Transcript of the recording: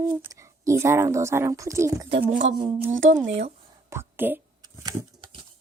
네 사랑 너 사랑 푸딩. 근데 뭔가 묻었네요. 밖에.